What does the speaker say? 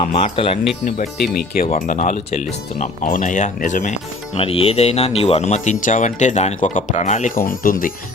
మాటలన్నిటిని బట్టి మీకే వందనాలు చెల్లిస్తున్నాం. అవునయ్యా, నిజమే. మరి ఏదైనా నీవు అనుమతించావంటే దానికి ఒక ప్రణాళిక ఉంటుంది.